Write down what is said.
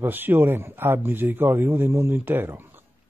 Passione, abbi misericordia di noi e del mondo intero.